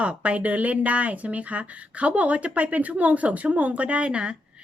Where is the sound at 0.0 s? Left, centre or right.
Right.